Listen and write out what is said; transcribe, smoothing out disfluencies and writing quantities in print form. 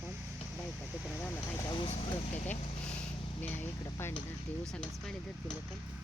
बायका तिकडं रानात आहे त्या, ऊस खुरपते ते. मी इकडं पाणी धरते, ऊसालाच पाणी धरते मी पण.